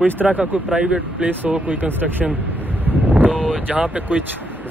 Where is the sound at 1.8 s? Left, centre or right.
Right.